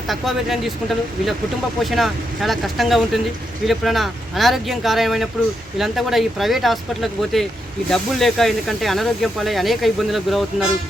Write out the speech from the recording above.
తక్కువ వేతనం తీసుకుంటారు. వీళ్ళ కుటుంబ పోషణ చాలా కష్టంగా ఉంటుంది. వీళ్ళు ఎప్పుడైనా అనారోగ్యం కారణమైనప్పుడు వీళ్ళంతా కూడా ఈ ప్రైవేట్ హాస్పిటల్కి పోతే ఈ డబ్బులు లేక, ఎందుకంటే అనారోగ్యం పాలై అనేక ఇబ్బందులకు గురవుతున్నారు.